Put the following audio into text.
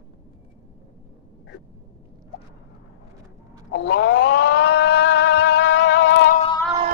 الله.